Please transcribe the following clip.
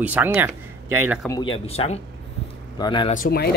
Bị sắn nha, dây là không bao giờ bị sắn. Loại này là số mấy?